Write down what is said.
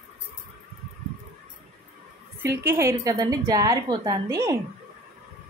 Silky hair కదండి, జారిపోతుంది.